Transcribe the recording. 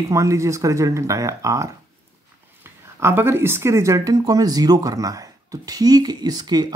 मान लीजिए इसका रिजल्टेंट आया आर। अब अगर इसके रिजल्टेंट को हमें जीरो करना है तो ठीक इसके